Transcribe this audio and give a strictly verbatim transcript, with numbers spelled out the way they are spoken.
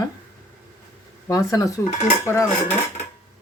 வாசனை சூ சூப்பராக வருது.